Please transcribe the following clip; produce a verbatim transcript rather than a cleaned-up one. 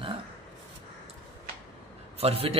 Forfeited.